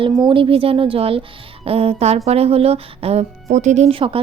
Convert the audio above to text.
মৌরি ভিজানো জল, তারপরে হলো প্রতিদিন সকাল।